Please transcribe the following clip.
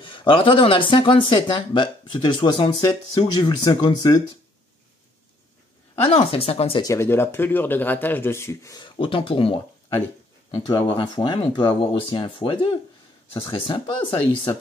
Alors attendez, on a le 57, hein. Bah, c'était le 67. C'est où que j'ai vu le 57? Ah non, c'est le 57. Il y avait de la pelure de grattage dessus. Autant pour moi. Allez, on peut avoir un x1, mais on peut avoir aussi un x2. Ça serait sympa, ça.